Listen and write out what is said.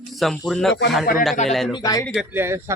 संपूर्ण घाण करून टाकलेलं आहे लोकांनी. गाईड घेतले आहे.